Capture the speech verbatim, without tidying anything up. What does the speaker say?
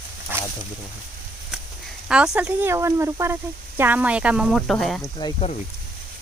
આ ધબરો. આ અસલ થઈ જાય ઓવનમાં રૂપારા થાય કે આમાં એક આમાં મોટો હે. ટ્રાય કરવી.